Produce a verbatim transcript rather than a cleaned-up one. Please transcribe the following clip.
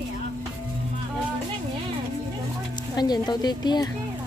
Anh nhìn tôi tia tia.